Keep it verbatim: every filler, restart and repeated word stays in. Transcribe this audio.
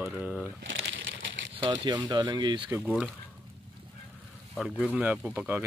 और साथ ही हम डालेंगे इसके गुड़, और गुड़ मैं आपको पका के।